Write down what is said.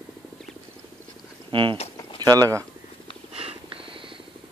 क्या लगा?